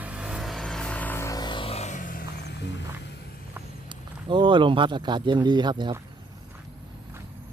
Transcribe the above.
โอ้ยลมพัดอากาศเย็นดีครับนี่ครับ